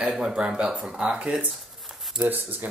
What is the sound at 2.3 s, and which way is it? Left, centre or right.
Speech, right.